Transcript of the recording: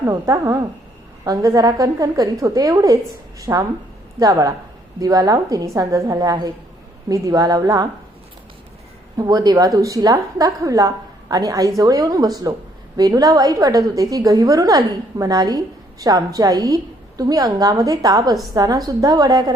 नव्हता हं. अंग जरा कणकण करीत होते एवढेच. श्याम, जा बाळा, दिवा लाव, तिन्हीसांजा झाल्या आहेत. मी दिवा लावला व देवा तुळशीला दाखवला आणि आईजवळ येऊन बसलो. वेणूला वाईट वाटत होते. ती गहीवरून आली. म्हणाली, श्यामची आई, तुम्ही अंगामध्ये ताप असताना सुद्धा वड्या.